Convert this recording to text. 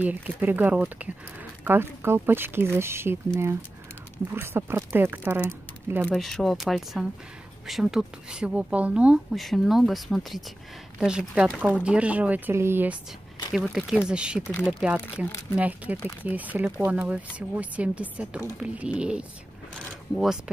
Перегородки, колпачки защитные, бурсопротекторы для большого пальца. В общем, тут всего полно, очень много. Смотрите, даже пяткоудерживатели есть. И вот такие защиты для пятки. Мягкие такие, силиконовые. Всего 70 рублей. Господи.